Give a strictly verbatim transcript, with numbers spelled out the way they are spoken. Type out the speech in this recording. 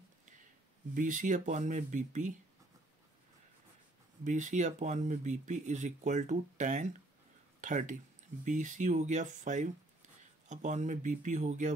B C upon में B P, B C upon में B P is equal to tan thirty. B C हो गया five upon में B P हो गया।